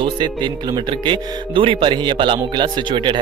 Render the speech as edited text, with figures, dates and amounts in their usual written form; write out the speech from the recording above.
2 से 3 किलोमीटर के दूरी पर ही यह पलामू किला सिचुएटेड है।